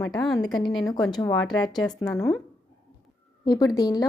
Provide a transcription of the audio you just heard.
అందుకని నేను కొంచెం వాటర్ యాడ్ చేస్తున్నాను. ఇప్పుడు దీనిలో